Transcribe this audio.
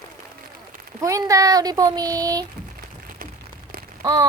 보인다, 우리 봄이.